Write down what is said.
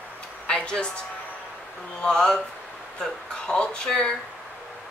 I just love the culture.